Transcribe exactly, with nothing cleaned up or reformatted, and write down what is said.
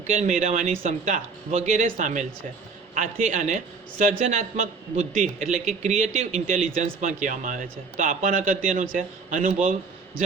ઉકેલ મેળવવાની ક્ષમતા વગેરે સામેલ છે. આથી આને સર્જનાત્મક બુદ્ધિ એટલે કે ક્રિએટિવ ઇન્ટેલિજન્સ પણ કહેવામાં આવે છે. તો આ પણ અગત્યનું છે. અનુભવ.